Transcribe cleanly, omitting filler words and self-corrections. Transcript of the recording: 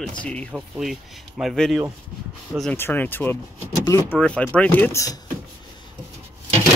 Let's see, hopefully my video doesn't turn into a blooper if I break it.